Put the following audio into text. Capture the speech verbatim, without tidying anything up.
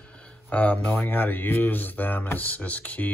Um, knowing how to use them is, is key.